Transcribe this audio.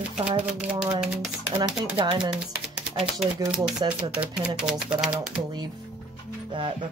Five of Wands. And I think diamonds, actually Google says that they're pentacles, but I don't believe that.